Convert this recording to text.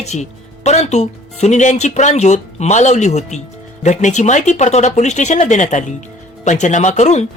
परंतु सुनील यांची प्राणज्योत मालवली होती. घटनेची माहिती परतवाडा पोलीस स्टेशनला देण्यात आली. पंचनामा करून.